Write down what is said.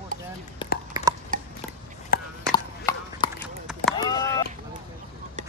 4-10.